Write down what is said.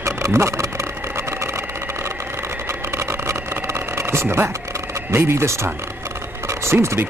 Nothing. Listen to that. Maybe this time. Seems to be.